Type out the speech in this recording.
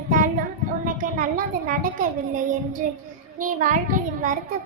உனக்கு நல்லது நடக்கவில்லை என்று நீ வாழ்க்கையில் வருத்த.